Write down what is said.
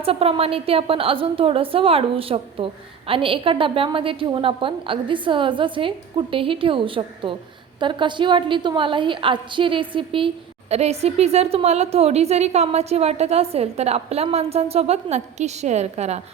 प्रमाण इथे आपण अजून थोडंसं वाढवू शकतो आणि एका डब्यामध्ये ठेवून आपण अगदी सहजच हे कुठेही ठेवू शकतो. तर कशी वाटली तुम्हाला ही आजची रेसिपी? रेसिपी जर तुम्हाला थोडी जरी कामाची वाटत असेल तर आपल्या माणसांसोबत नक्की शेअर करा.